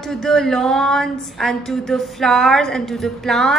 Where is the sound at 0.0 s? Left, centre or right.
Centre.